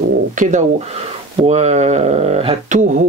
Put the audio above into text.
وكده وهتوه.